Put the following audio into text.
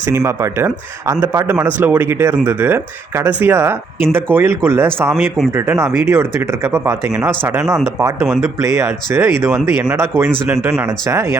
Cinema பாட்டு. அந்த பாட்டு மனசில் ஓடிக்கிட்டே இருந்தது. கடைசியாக இந்த கோயிலுக்குள்ளே சாமியை கும்பிட்டுட்டு நான் வீடியோ எடுத்துக்கிட்டு இருக்கப்ப பார்த்தீங்கன்னா சடனாக அந்த பாட்டு வந்து ப்ளே ஆச்சு. இது வந்து என்னடா கோயின்சிடென்ட்டுன்னு நினச்சேன்.